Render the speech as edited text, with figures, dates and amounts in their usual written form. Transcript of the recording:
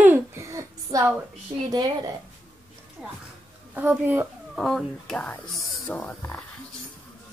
So she did it. Yeah. I hope all you guys saw that.